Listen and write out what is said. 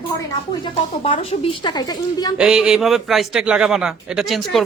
ধরেন আপু, এটা কত? 1220 টাকা। এটা ইন্ডিয়ান। এইভাবে প্রাইস ট্যাগ লাগাবা না, এটা চেঞ্জ করবা।